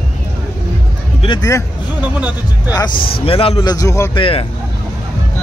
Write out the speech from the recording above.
Ipi nati? Ju na mun a chu chite. As, mela lut le ju hol te.